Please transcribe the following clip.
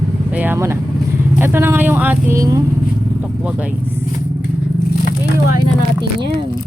Kaya mo na. Ito na nga yung ating tokwa, guys. Ihiwain na natin yan.